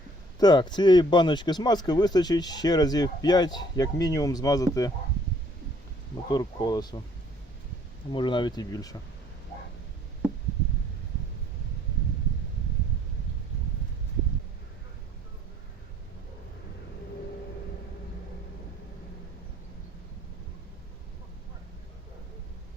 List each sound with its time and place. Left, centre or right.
0.3 s speech: centre
6.2 s speech: centre
8.1 s speech: centre